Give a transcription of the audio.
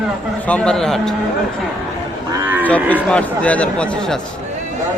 সোমবারের হাট, 24 মার্চ 2025 আজ।